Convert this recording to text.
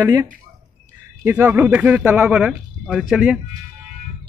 चलिए ये सब आप लोग देख सकते हैं तालाब है। और चलिए।